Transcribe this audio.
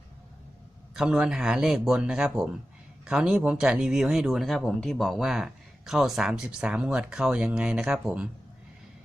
คำนวณหาเลขบนนะครับผม คราวนี้ผมจะรีวิวให้ดูนะครับผมที่บอกว่าเข้า 33 งวดเข้ายังไงนะครับผม